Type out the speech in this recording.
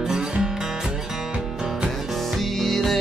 (no speech)